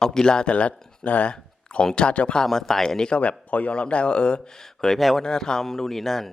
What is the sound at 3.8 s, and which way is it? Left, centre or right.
Speech, left.